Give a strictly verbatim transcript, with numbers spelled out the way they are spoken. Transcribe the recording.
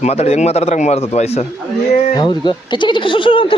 ಮಾತಾಡಿ ಹೆಂಗ್ ಮಾತಾಡ್ತಾರೆ ಹಂಗೆ ಮಾಡ್ತದ ವಾಯ್ಸ್. ಹೌದು, ಕಿಚ ಕಿಚ ಕಿಚ ಅಂತ.